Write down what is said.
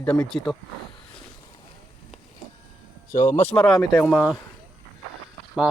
Damage ito. So mas marami tayong.